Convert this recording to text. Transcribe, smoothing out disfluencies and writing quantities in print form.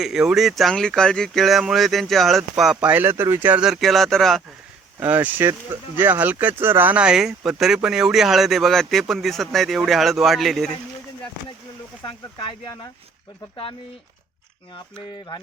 एवढी चांगली काळजी केल्यामुळे त्यांची हळद पाहिलं तर विचार जर केला तर शेत जे हलकंच रान आहे, पण तरी पण एवढी हळद आहे बघा, ते पण दिसत नाहीत, एवढी हळद वाढलेली आहे. नियोजन जास्त नाही केलं. लोक सांगतात काय द्या ना, पण फक्त आम्ही आपले.